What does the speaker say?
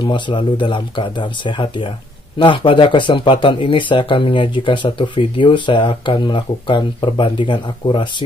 Semua selalu dalam keadaan sehat ya. Nah, pada kesempatan ini saya akan menyajikan satu video. Saya akan melakukan perbandingan akurasi.